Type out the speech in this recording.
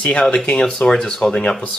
See how the King of Swords is holding up a